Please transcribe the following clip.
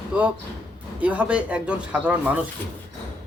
তো এভাবে একজন সাধারণ মানুষকে